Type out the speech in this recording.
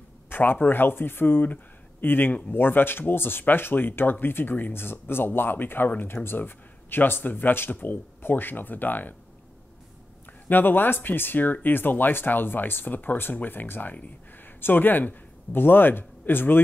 Proper healthy food, eating more vegetables, especially dark leafy greens. There's a lot we covered in terms of just the vegetable portion of the diet. Now, the last piece here is the lifestyle advice for the person with anxiety. So again, blood is really